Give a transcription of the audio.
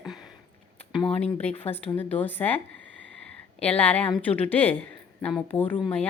Morning breakfast வந்து தோசை. எல்லாரையும் அமுச்சு விட்டுட்டு நம்ம பொறுமையாக.